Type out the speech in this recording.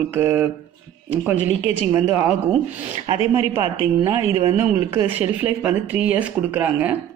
உங்களுக்கு கொஞ்சம் லீக்கேஜிங் வந்து ஆகும். அதே மாதிரி பார்த்தீங்கன்னா இது வந்து உங்களுக்கு ஷெல்ஃப் லைஃப் வந்து 3 இயர்ஸ் கொடுக்குறாங்க.